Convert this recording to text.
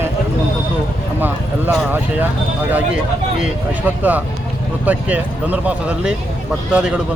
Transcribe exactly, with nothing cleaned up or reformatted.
ಅನ್ನುವಂಥದ್ದು ನಮ್ಮ ಎಲ್ಲ ಆಶಯ. ಹಾಗಾಗಿ ಈ ಅಶ್ವತ್ಥ ವೃತ್ತಕ್ಕೆ ಧನುರ್ಮಾಸದಲ್ಲಿ ಭಕ್ತಾದಿಗಳು ಬಂದು.